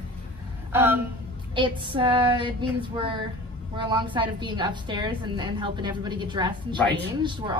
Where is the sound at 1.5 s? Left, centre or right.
Centre.